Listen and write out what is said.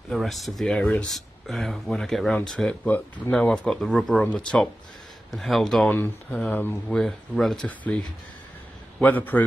the rest of the areas when I get round to it. But now I've got the rubber on the top and held on, we're relatively weatherproof.